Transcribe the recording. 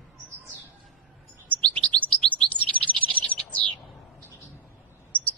(no speech)